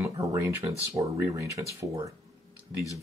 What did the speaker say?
Arrangements or rearrangements for these.